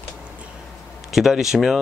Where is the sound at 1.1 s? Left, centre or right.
Centre.